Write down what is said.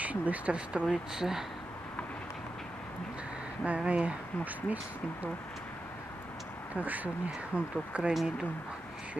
Очень быстро строится. Вот, наверное, я, может, месяц не было. Так что вон тот крайний дом еще.